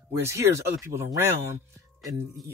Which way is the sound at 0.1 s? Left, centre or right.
Centre.